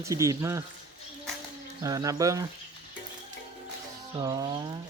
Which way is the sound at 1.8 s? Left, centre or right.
Centre.